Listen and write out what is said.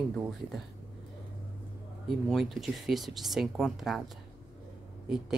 Dúvida. E muito difícil de ser encontrada. E tem